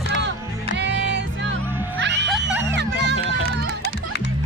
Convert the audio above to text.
Beso.